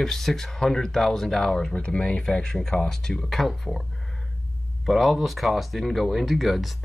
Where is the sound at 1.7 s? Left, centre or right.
Left; by 3.8 s centre.